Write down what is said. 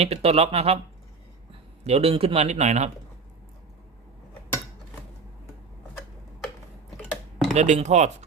นี่เป็นตัวล็อกนะครับ เดี๋ยวดึงขึ้นมานิดหน่อยนะครับ แล้วดึงท่อ